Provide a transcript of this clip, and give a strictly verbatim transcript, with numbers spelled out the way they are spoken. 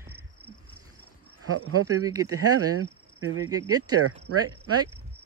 Ho- hopefully we get to heaven. Maybe we get, get there, right, Mike?